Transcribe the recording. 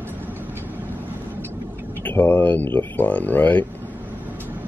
Tons of fun, right?